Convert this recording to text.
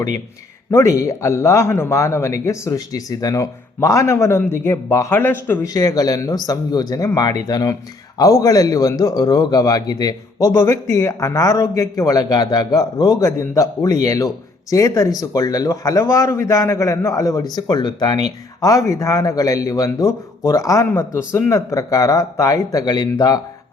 ನೋಡಿ, ಅಲ್ಲಾಹನು ಮಾನವನಿಗೆ ಸೃಷ್ಟಿಸಿದನು. ಮಾನವನೊಂದಿಗೆ ಬಹಳಷ್ಟು ವಿಷಯಗಳನ್ನು ಸಂಯೋಜನೆ ಮಾಡಿದನು. ಅವುಗಳಲ್ಲಿ ಒಂದು ರೋಗವಾಗಿದೆ. ಒಬ್ಬ ವ್ಯಕ್ತಿ ಅನಾರೋಗ್ಯಕ್ಕೆ ಒಳಗಾದಾಗ ರೋಗದಿಂದ ಉಳಿಯಲು, ಚೇತರಿಸಿಕೊಳ್ಳಲು ಹಲವಾರು ವಿಧಾನಗಳನ್ನು ಅಳವಡಿಸಿಕೊಳ್ಳುತ್ತಾನೆ. ಆ ವಿಧಾನಗಳಲ್ಲಿ ಒಂದು ಕುರ್ಆನ್ ಮತ್ತು ಸುನ್ನತ್ ಪ್ರಕಾರ ತಾಯಿತಗಳಿಂದ.